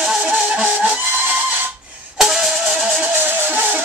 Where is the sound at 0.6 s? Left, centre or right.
Right.